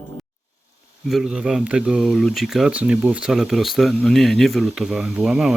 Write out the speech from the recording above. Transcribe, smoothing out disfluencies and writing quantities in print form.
Wylutowałem tego ludzika, co nie było wcale proste. No nie, nie wylutowałem, wyłamałem.